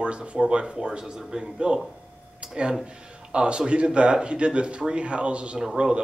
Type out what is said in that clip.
The 4x4s as they're being built. And so he did that. He did the three houses in a row.